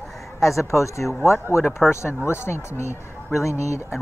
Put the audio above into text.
As opposed to what would a person listening to me really need and